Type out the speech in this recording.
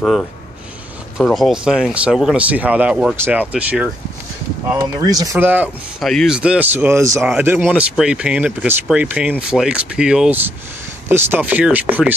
For the whole thing. So we're going to see how that works out this year. The reason for that I used this was I didn't want to spray paint it because spray paint flakes, peels. This stuff here is pretty